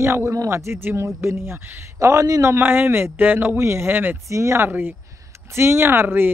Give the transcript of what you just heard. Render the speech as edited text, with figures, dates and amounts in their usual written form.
Iran wẹ Mama Didi mu egbe ne iran. Ọnii ne ọ ma họn ẹmwẹ ẹdẹ, ne ọ wẹ irẹn họn ẹmwẹ, te iran rre, te iran rre.